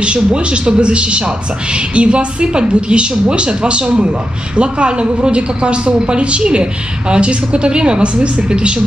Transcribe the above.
Еще больше, чтобы защищаться. И вас сыпать будет еще больше от вашего мыла. Локально вы вроде как, кажется, его полечили, а через какое-то время вас высыпет еще.